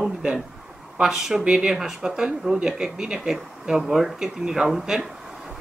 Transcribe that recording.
দেন। 500 বেডের হাসপাতাল, রোজ এক এক দিন এক এক ওয়ার্ডকে তিনি রাউন্ড দেন।